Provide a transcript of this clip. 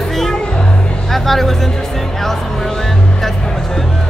Theme, I thought it was interesting. Alice in Wonderland, that's pretty much it.